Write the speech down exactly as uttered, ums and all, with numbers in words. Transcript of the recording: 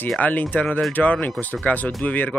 All'interno del giorno, in questo caso due virgola.